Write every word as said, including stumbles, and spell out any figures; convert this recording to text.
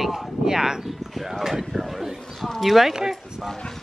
Yeah. Yeah, I like her already. You like her?